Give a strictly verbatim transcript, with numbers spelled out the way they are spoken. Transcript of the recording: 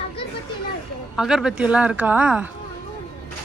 அகர்பத்தி எல்லாம் இருக்கா?